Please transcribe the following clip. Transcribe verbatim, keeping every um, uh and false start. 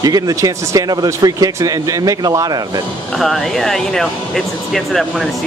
You're getting the chance to stand over those free kicks and, and, and making a lot out of it. Uh, yeah, you know, it's, it's getting to that point of the season.